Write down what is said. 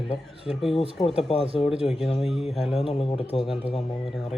ചിലപ്പോൾ യൂസർ കൊടുത്ത പാസ്വേഡ് ചോദിക്കും. നമ്മൾ ഈ ഹലോ എന്നുള്ളത് കൊടുത്ത് നോക്കാം, എന്താ സംഭവം വരുന്നത്.